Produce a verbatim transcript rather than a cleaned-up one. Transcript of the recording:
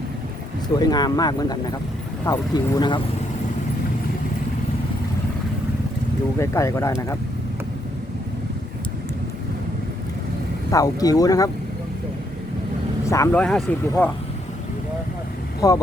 สวยงามมากเหมือนกันนะครับ เต่าจิ๋วนะครับ ดูใกล้ๆก็ได้นะครับ เต่าจิ๋วนะครับ สามร้อยห้าสิบอยู่พ่อ พ่อ。